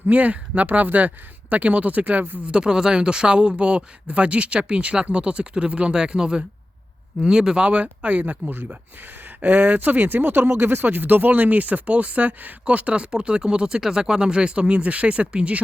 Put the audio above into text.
Mnie naprawdę takie motocykle doprowadzają do szału, bo 25 lat motocykl, który wygląda jak nowy, niebywałe, a jednak możliwe. Co więcej, motor mogę wysłać w dowolne miejsce w Polsce. Koszt transportu tego motocykla zakładam, że jest to między 650